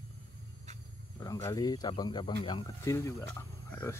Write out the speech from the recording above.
Barangkali cabang-cabang yang kecil juga harus.